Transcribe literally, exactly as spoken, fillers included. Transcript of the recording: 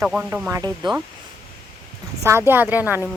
ತೊಗೊಂಡು ಮಾಡಿದ್ದು. ಸಾಧ್ಯ ಆದರೆ ನಾನು ನಿಮ್ಗೆ.